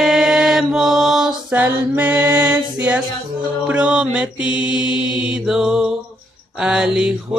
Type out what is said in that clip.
Veremos al Mesías prometido, al Hijo.